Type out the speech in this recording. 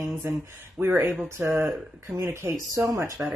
And we were able to communicate so much better.